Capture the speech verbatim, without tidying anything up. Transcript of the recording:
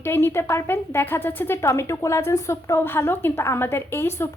নিতে পারবেন। দেখা যাচ্ছে যে টমেটো কোলাজেন সোপটাও ভালো, কিন্তু আমাদের এই সোপ।